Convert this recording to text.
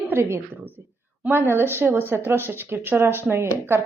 Привіт, друзі! У мене лишилося трошечки вчорашньої.